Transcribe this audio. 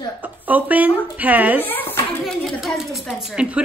Open Pez. And then the Pez dispenser. And put